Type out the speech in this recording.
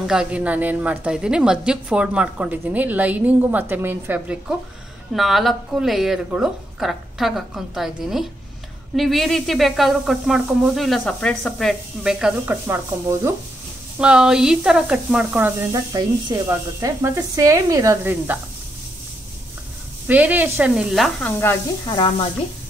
ಹಂಗಾಗಿ ನಾನೇನು ಮಾಡ್ತಾಯಿದ್ದೀನಿ, ಮಧ್ಯಕ್ಕೆ ಫೋಲ್ಡ್ ಮಾಡ್ಕೊಂಡಿದ್ದೀನಿ. ಲೈನಿಂಗು ಮತ್ತು ಮೇನ್ ಫ್ಯಾಬ್ರಿಕ್ಕು 4 ಲೇಯರ್ಗಳು ಕರೆಕ್ಟಾಗಿ ಹಾಕ್ಕೊತಾ ಇದ್ದೀನಿ. ನೀವು ಈ ರೀತಿ ಬೇಕಾದರೂ ಕಟ್ ಮಾಡ್ಕೊಬೋದು, ಇಲ್ಲ ಸಪ್ರೇಟ್ ಸಪ್ರೇಟ್ ಬೇಕಾದರೂ ಕಟ್ ಮಾಡ್ಕೊಬೋದು. ಈ ಥರ ಕಟ್ ಮಾಡ್ಕೊಳೋದ್ರಿಂದ ಟೈಮ್ ಸೇವ್ ಆಗುತ್ತೆ, ಮತ್ತು ಸೇಮ್ ಇರೋದ್ರಿಂದ ವೇರಿಯೇಷನ್ ಇಲ್ಲ, ಹಂಗಾಗಿ ಆರಾಮಾಗಿ.